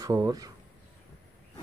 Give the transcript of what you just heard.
4।